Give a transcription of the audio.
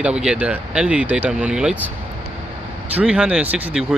That we get the LED daytime running lights, 360-degree